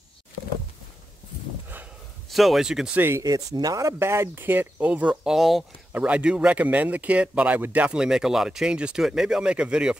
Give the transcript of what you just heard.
So as you can see, it's not a bad kit overall. I do recommend the kit, but I would definitely make a lot of changes to it. Maybe I'll make a video.